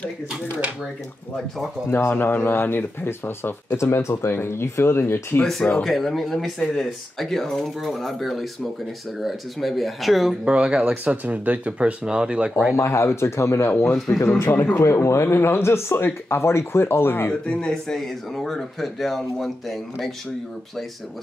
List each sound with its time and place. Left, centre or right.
1.9 s speech: left
5.4 s speech: centre
10.4 s speech: right
12.7 s speech: left
13.6 s speech: left
14.1 s speech: left
14.8 s speech: left
15.2 s speech: left
17.3 s speech: left
17.8 s speech: centre